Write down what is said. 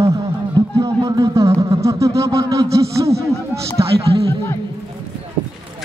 ଦ୍ୱିତୀୟ ଓଭର ନେଇ ଦଳଗତ ଚତୁର୍ଥ ଓଭର ନେଇ ଯୀଶୁ ଷ୍ଟ୍ରାଇକ୍ରେ।